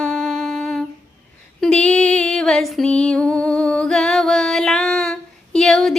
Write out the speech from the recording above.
दिवसनी उगवला येऊ.